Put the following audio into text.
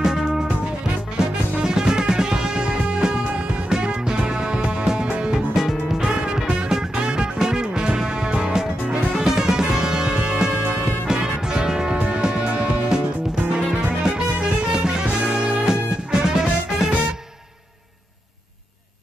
(no speech)